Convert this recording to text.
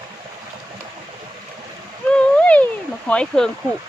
อุ้ย บักหอยเคิ่งคุ